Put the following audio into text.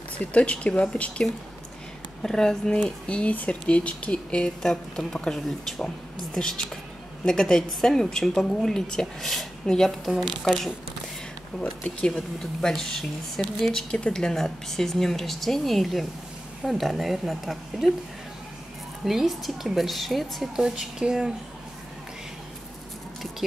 Цветочки, бабочки разные и сердечки. Это потом покажу для чего. С дышечкой. Догадайтесь сами, в общем, погуглите. Но я потом вам покажу. Вот такие вот будут большие сердечки. Это для надписи с днем рождения или... Ну да, наверное, так будет. Листики, большие цветочки. Такие.